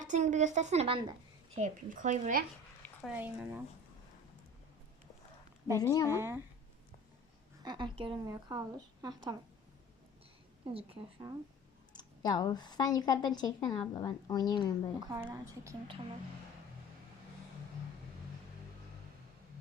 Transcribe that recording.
Yaptığın gibi göstersene, ben de şey yapayım. Koy buraya. Koyayım hemen. Görünüyor mu? Bekle. Aa, görünmüyor, kaldır. Heh, tamam. Gözüküyor şu an. Ya of, sen yukarıdan çeksene abla, ben oynayamıyorum böyle. Yukarıdan çekeyim, tamam.